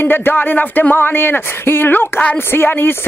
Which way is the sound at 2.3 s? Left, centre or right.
Left.